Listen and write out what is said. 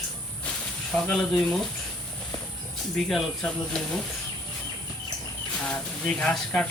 সকালে 2 মুঠ, বিকাল হচ্ছে আপনার 2 মুঠ। আর যে ঘাস কাট।